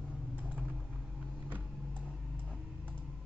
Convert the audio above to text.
(no speech)